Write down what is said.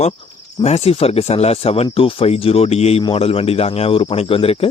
மேசி ஃபர்கசனில் 7250 DI model வண்டி தாங்க விற்பனைக்கு வந்திருக்கு.